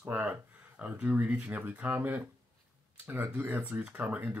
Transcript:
I do read each and every comment, and I do answer each comment.